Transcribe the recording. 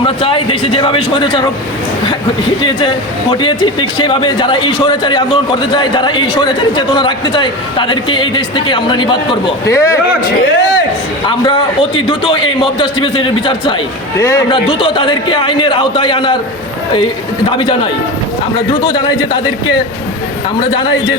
আমরা চাই দেশে যেভাবে স্বৈরাচার ঘটিয়েছি, ঠিক সেভাবে যারা এই স্বৈরাচারী আন্দোলন করতে চায়, যারা এই স্বৈরাচারী চেতনা রাখতে চায়, তাদেরকে এই দেশ থেকে আমরা নিপাত করব। আমরা অতি দ্রুত এই মব জাস্টিসের বিচার চাই। আমরা দ্রুত তাদেরকে আইনের আওতায় আনার এই দাবি জানাই। আমরা দ্রুত জানাই যে তাদেরকে, আমরা জানাই যে।